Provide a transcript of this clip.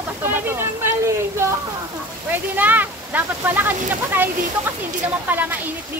Bato-bato. Pwede nang maligo! Pwede na! Dapat pala kanina pa tayo dito kasi hindi naman pala mainit dito.